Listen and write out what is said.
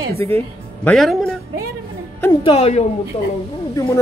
Sige, bayaran mo na. Bayaran mo na. Ang daya mo talaga. Hindi mo na.